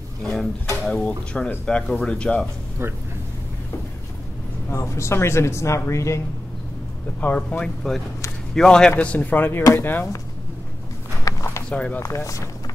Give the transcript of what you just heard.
And I will turn it back over to Jeff. Right. Well, for some reason it's not reading the PowerPoint, but you all have this in front of you right now. Sorry about that.